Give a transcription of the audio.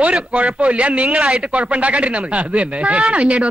ഒരു കുഴപ്പമില്ല, നിങ്ങളായിട്ട് കുഴപ്പമുണ്ടാക്കാണ്ടിരുന്നാ മതി. അത് തന്നെ. നാണമില്ലേടോ?